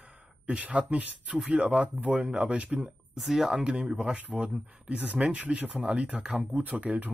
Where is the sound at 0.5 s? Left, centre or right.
Right.